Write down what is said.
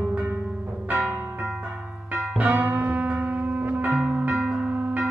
(no speech)